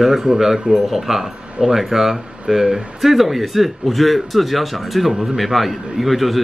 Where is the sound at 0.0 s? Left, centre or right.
Centre.